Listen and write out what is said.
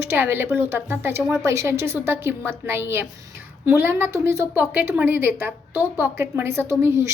Available होतात ना, त्याच्यामुळे पैशांची सुद्धा किंमत नाही आहे. मुलांना तुम्ही जो पॉकेट मनी देतात तो पॉकेट मनीचा तुम्ही.